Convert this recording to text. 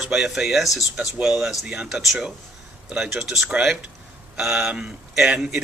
By FAS, as well as the ANTAD show that I just described. And it